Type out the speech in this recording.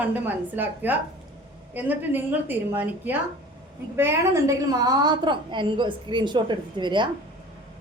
കണ്ട് മനസ്സിലാക്കുക, എന്നിട്ട് നിങ്ങൾ തീരുമാനിക്കുക. നിങ്ങൾക്ക് വേണമെന്നുണ്ടെങ്കിൽ മാത്രം സ്ക്രീൻഷോട്ട് എടുത്തിട്ട് വരിക.